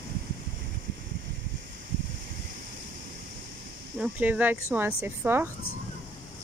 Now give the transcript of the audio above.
Donc les vagues sont assez fortes.